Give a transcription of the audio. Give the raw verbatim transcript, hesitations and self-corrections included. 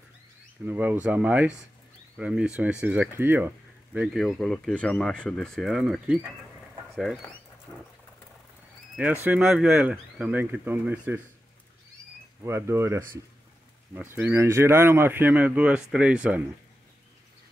Que não vai usar mais. Para mim são esses aqui, ó. Bem que eu coloquei já macho desse ano aqui, certo? E as fêmeas velhas também que estão nesses voadores assim. Umas fêmeas, em geral, uma fêmea de duas, três anos.